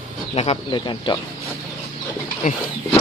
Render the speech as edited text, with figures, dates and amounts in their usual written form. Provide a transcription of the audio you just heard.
นะครับโดยการเจาะ